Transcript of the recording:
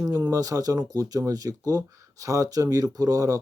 16만 4천원 고점을 찍고 4.26% 하락.